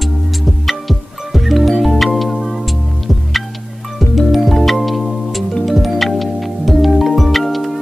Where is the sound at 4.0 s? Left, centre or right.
Centre.